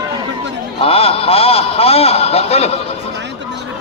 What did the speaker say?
బంధువులు.